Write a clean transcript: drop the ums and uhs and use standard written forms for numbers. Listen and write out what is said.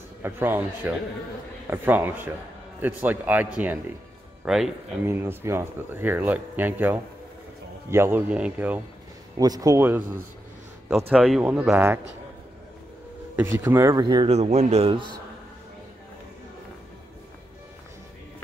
I promise you. I promise you. It's like eye candy, right? I mean, let's be honest with it. Here, look, Yenko. Yellow Yenko. What's cool is they'll tell you on the back. If you come over here to the windows,